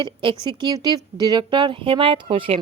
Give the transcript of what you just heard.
Executive director Hemayet Hossain.